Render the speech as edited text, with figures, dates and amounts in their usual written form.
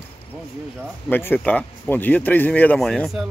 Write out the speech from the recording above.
Bom dia já. Como é que você tá? Bom dia, 3:30 da manhã.